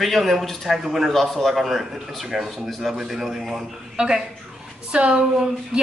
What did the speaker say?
Video, and then we'll just tag the winners also like on our Instagram or something, so that way they know they won. Okay. So yeah.